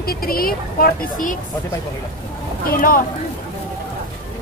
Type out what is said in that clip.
23, 46 45 po kilo. Kilo.